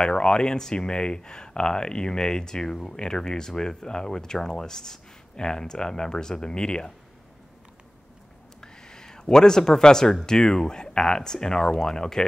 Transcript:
Audience, you may do interviews with journalists and members of the media. What does a professor do in R1? Okay,